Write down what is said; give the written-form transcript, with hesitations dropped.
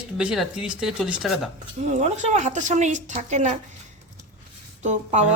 বেশি না, 30 থেকে 40 টাকা দাম। অনেক সময় হাতের সামনে ইস্ট থাকে না তো পাওয়া।